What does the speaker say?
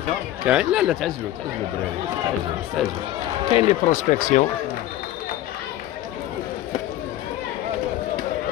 كاين لا لا تعزلوا تعزلوا الدراري، تعزلوا تعزلوا. كاين les prospections.